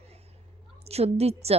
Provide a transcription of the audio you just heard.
সর্দিচ্ছা।